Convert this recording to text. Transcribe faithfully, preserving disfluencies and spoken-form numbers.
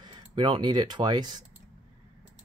We don't need it twice.